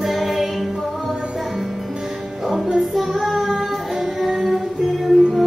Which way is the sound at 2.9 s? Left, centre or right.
Centre.